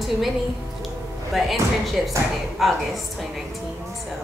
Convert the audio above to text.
Too many. But internship started August 2019, so.